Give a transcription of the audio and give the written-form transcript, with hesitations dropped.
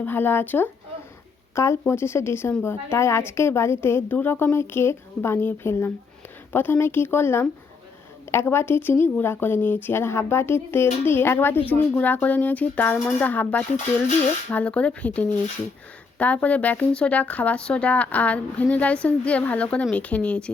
ভালো আছো। কাল 25শে ডিসেম্বর, তাই আজকে বাড়িতে দু রকমের কেক বানিয়ে ফেললাম। প্রথমে কি করলাম, এক বাটি চিনি গুঁড়া করে নিয়েছি আর হাফ বাটি তেল দিয়ে এক বাটি চিনি গুঁড়া করে নিয়েছি, তার মধ্যে হাফ বাটি তেল দিয়ে ভালো করে ফেটে নিয়েছি। তারপরে বেকিং সোডা, খাবার সোডা আর ভ্যানিলা এসেন্স দিয়ে ভালো করে মেখে নিয়েছি।